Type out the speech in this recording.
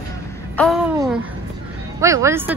Oh, wait, what is the